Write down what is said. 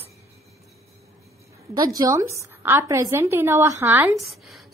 The germs are present in our hands.